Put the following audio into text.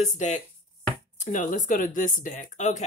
This deck. No, let's go to this deck. Okay.